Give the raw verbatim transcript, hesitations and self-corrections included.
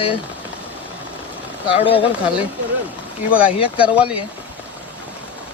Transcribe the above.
काढू आपण खाली. ही बघा, ही एक करवाली आहे.